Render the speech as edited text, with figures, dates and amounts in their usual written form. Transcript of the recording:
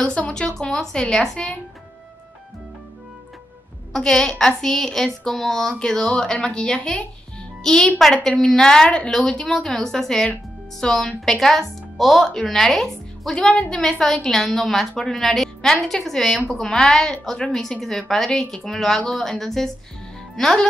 Me gusta mucho cómo se le hace. Ok, así es como quedó el maquillaje. Y para terminar, lo último que me gusta hacer son pecas o lunares. Últimamente me he estado inclinando más por lunares. Me han dicho que se ve un poco mal, otros me dicen que se ve padre y que cómo lo hago. Entonces, no lo